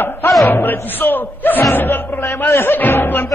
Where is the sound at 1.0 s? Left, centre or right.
Left.